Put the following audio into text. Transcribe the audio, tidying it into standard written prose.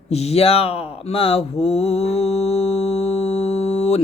ইয়ামাহুন।